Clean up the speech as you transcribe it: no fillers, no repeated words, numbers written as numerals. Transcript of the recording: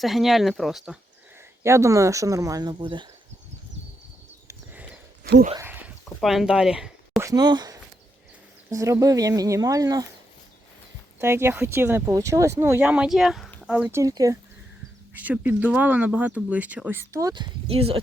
Це геніально просто. Я думаю, що нормально буде. Фух, копаємо далі. Фух, ну, зробив я мінімально. Так як я хотів, не вийшло. Ну, яма є, але тільки що піддувало набагато ближче. Ось тут і з.